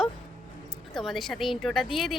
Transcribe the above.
তোমাদের সাথে ইন্ট্রোটা দিয়ে দিলাম।